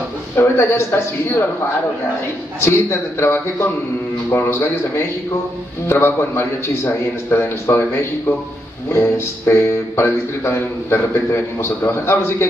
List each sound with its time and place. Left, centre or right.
0.4 s a man's voice: left
2.6 s a man's voice: left
9.5 s a man's voice: left